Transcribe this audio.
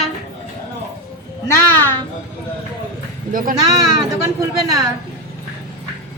না না, দোকান খুলবে না।